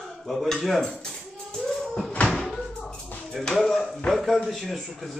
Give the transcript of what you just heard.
Babacığım. Ver kardeşine su kızım.